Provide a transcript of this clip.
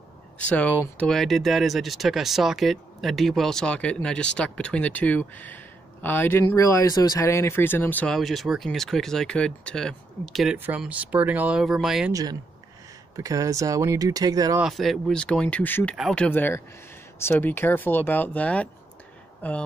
So the way I did that is I just took a socket, a deepwell socket, and I just stuck between the two. I didn't realize those had antifreeze in them, so I was just working as quick as I could to get it from spurting all over my engine. Because when you do take that off, it was going to shoot out of there. So be careful about that.